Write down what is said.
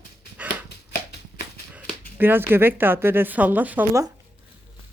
Biraz göbek dağıt, böyle salla salla.